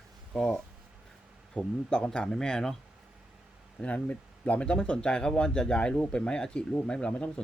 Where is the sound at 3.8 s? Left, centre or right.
Left.